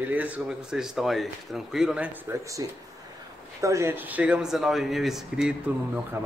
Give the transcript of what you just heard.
Beleza? Como é que vocês estão aí? Tranquilo, né? Espero que sim. Então, gente, chegamos a 19 mil inscritos no meu canal.